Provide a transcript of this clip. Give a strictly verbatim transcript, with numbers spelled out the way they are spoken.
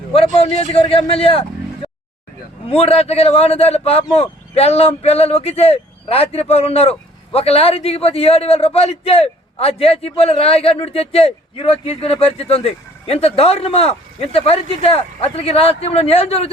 కురపాం నియోజకవర్గ ఎమ్మెల్యే మూడు రాష్ట్రాల వాహనదారులు పాపము పెళ్ళం పిల్లలు ఒకితే రాత్రి పగలు ఉన్నారు. ఒక లారీ దిగిపోతే ఏడు వేల రూపాయలు ఇచ్చే ఆ జేసీబీలు రాయగడ నుండి తెచ్చే ఈ రోజు తీసుకునే పరిస్థితి ఉంది. ఇంత దారుణమా, ఇంత పరిస్థితి అసలు ఈ రాష్ట్రంలో ఏం జరుగుతుంది?